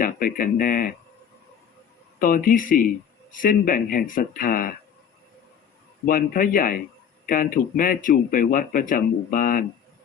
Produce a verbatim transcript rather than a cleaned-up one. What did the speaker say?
จากไปกันแน่ ตอนที่สี่เส้นแบ่งแห่งศรัทธา วันพระใหญ่ การถูกแม่จูงไปวัดประจำหมู่บ้าน